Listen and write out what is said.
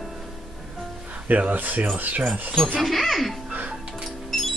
Yeah, that's your stress.